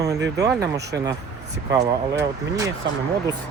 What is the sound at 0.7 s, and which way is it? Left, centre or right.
Speech, right.